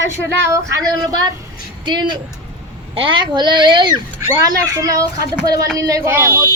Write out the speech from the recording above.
সোনা ও খাদ্যের অনুপাত 3:1 হলে এই গহনা সোনা ও খাদ্য পরিমাণ নির্ণয় করো।